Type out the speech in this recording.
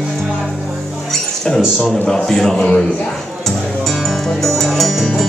It's kind of a song about being on the road.